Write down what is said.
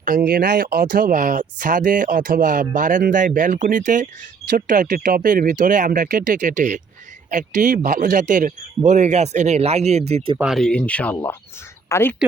আঙ্গিনায় অথবা ছাদে অথবা বারান্দায়, ব্যালকনিতে ছোট্ট একটি টবের ভিতরে আমরা কেটে কেটে একটি ভালো জাতের বড়ই গাছ এনে লাগিয়ে দিতে পারি ইনশাআল্লাহ। আরেকটি।